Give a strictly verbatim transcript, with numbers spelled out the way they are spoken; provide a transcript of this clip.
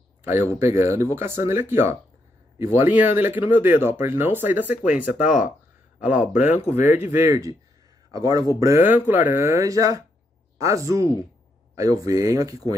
Aí eu vou pegando e vou caçando ele aqui, ó. E vou alinhando ele aqui no meu dedo, ó, pra ele não sair da sequência, tá, ó. Olha lá, ó, branco, verde, verde. Agora eu vou branco, laranja, azul. Aí eu venho aqui com